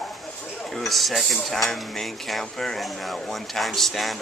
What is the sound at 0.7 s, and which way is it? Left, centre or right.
Speech, centre.